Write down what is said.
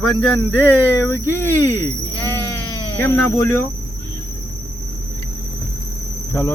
ભંજન દેવ કી. કેમ ના બોલ્યો? ચલો.